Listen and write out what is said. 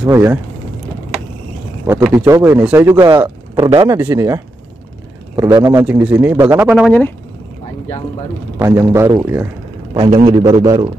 Semua ya. Patut dicoba ini. Saya juga perdana di sini ya. Perdana mancing di sini. Bagan apa namanya nih? Panjang Baru. Panjang Baru ya. Panjangnya di baru-baru.